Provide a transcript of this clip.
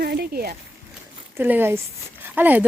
ಅಡಿಗೆಯ. ತುಲೆ guys, ಅಲ್ಲ.